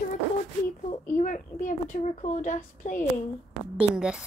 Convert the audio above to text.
To record people, you won't be able to record us playing. Dingus.